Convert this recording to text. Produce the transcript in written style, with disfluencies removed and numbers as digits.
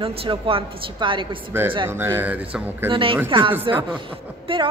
Non ce lo può anticipare questi progetti. Non è, diciamo, carino. Non è il caso. Però